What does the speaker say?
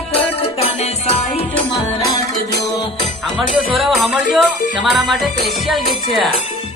કટકાને સાઈડમાં રાખજો. સાંભળજો છોરાઓ, સાંભળજો, તમારા માટે સ્પેશિયલ ગીત છે આ.